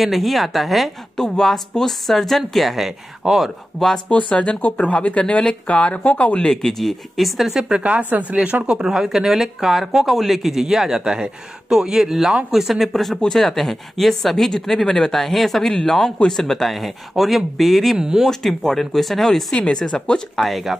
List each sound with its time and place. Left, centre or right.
0.0 s speech: centre
1.1 s speech: centre
3.8 s speech: centre
4.1 s speech: left
6.6 s speech: centre
7.6 s a woman's voice: right
8.5 s speech: right
8.8 s speech: centre
14.9 s speech: left
15.1 s speech: centre
17.9 s speech: centre
18.3 s speech: centre
19.5 s speech: left
20.3 s speech: centre